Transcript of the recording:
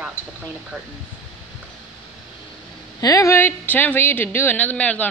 Route to the plane of curtains. Alright, time for you to do another marathon.